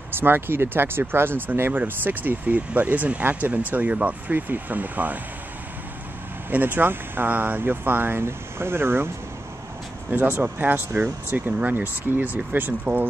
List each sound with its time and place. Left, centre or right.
0.1 s speech: right
6.5 s speech: right
10.1 s speech: right